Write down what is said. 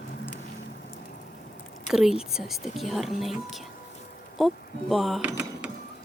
Крильця ось такі гарненькі. Опа!